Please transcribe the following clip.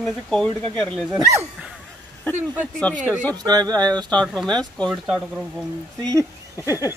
से कोविड का क्या रिलेशन है? Sympathy. Subscribe start from S, Covid start from C.